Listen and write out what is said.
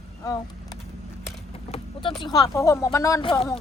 เออ กูจนสิหอบผ้าห่มออกมานอนท้องห้อง